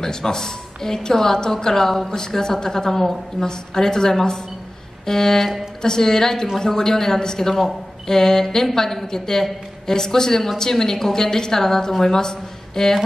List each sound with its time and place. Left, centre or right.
0.0 s a woman's voice: centre